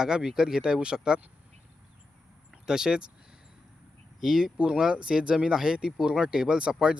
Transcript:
जागा विकत घेता येऊ शकतात. तसेच ही पूर्ण शेतजमीन आहे, ती पूर्ण टेबल सपाट.